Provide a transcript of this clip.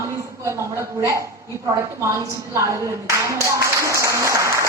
Families ഇപ്പോൾ നമ്മുടെ കൂടെ ഈ പ്രോഡക്റ്റ് വാങ്ങിച്ചിട്ടുള്ള ആളുകളുണ്ട്. ഞാൻ ഒരാളെ.